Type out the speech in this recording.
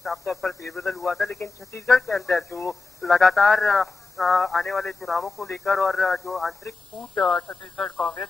साफ तौर पर फेरबदल हुआ था। लेकिन छत्तीसगढ़ के अंदर जो लगातार आने वाले चुनावों को लेकर और जो आंतरिक फूट छत्तीसगढ़ कांग्रेस।